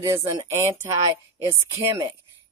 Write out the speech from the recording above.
It is an anti-ischemic.